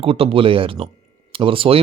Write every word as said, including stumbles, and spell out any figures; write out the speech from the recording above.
കൂട്ടം പോലെയായിരുന്നു. അവർ സ്വയം.